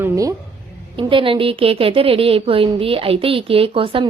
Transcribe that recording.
ఇంతేనండి, కేక్ అయితే రెడీ అయిపోయింది. అయితే ఈ కేక్ కోసం